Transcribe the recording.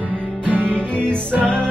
Iisa.